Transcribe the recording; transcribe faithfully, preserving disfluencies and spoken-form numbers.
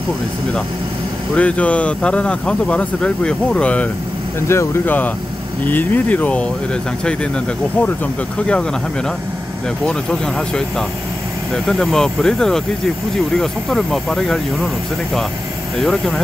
부분이 있습니다. 우리 저 다른 counter balance 밸브의 hole을 현재 우리가 이 밀리미터로 이렇게 장착이 되어 있는데 그 hole을 좀 더 크게 하거나 하면은 네, 그거는 조정을 할 수가 있다. 네, 근데 뭐 blade가 굳이, 굳이 우리가 속도를 뭐 빠르게 할 이유는 없으니까 네, 요렇게만.